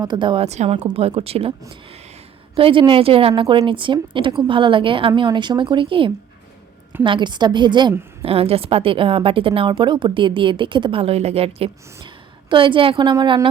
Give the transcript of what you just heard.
মতো দেওয়া আছে, আমার খুব ভয় করছিল। তো এই যে নেড়ে চেড়ে রান্না করে নিচ্ছি, এটা খুব ভালো লাগে। আমি অনেক সময় করি কি, নাগেটসটা ভেজে জাস্ট বাটিতে নেওয়ার পরে উপর দিয়ে দিয়ে দিয়ে খেতে ভালোই লাগে আর কি। তো এই যে এখন আমার রান্না।